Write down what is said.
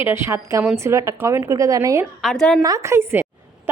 এটার স্বাদ কেমন ছিল একটা কমেন্ট করে জানাইয়েন। আর যারা না খাইছেন।